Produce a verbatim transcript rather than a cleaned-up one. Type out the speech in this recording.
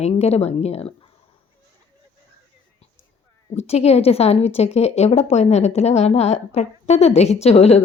ഭയങ്കര ഭംഗിയാണ്. ഉച്ചയ്ക്ക് കഴിച്ച സാൻഡ്വിച്ചൊക്കെ എവിടെ പോയെന്ന് അറിയത്തില്ല, കാരണം പെട്ടെന്ന് ദഹിച്ച പോലെ.